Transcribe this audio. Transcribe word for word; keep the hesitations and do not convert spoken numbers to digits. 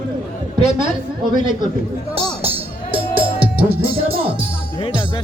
প্রেমের অভিনয় করবি, বুঝলি কেমন?